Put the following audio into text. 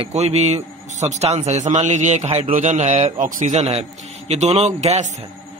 कोई भी सब्सटेंस है, जैसे मान लीजिए एक हाइड्रोजन है, ऑक्सीजन है, ये दोनों गैस है।